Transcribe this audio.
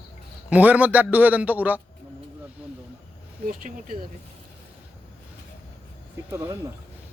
মুহের মধ্যে আড্ডু হয়ে দেন তো পুরা। বসে উঠে যাবে। সিটটা ধরেন না।